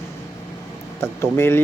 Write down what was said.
Tag 2 million.